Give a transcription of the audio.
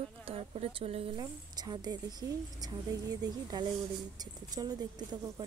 তারপরে চলে গেলাম ছাদে, দেখি ছাদে গিয়ে দেখি ডালে বড়ি দিচ্ছে। তো চলো দেখতে থাকো।